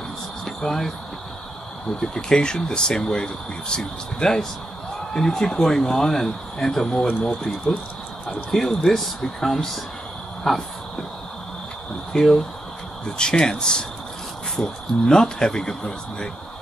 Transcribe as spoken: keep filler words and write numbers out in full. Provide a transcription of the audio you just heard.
sixty-five. Multiplication, the same way that we have seen with the dice. And you keep going on and enter more and more people until this becomes half. Until the chance for not having a birthday.